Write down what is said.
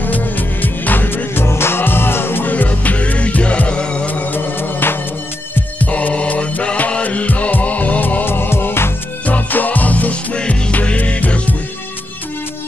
Baby, come ride with a player all night long. Top starts to scream, scream as we.